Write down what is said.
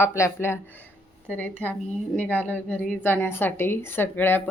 आपल्या आपल्या. तर इथे आम्ही निघालो घरी जाण्यासाठी सगळ्या.